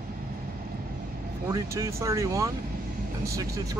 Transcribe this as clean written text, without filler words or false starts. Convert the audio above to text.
4231 and 63.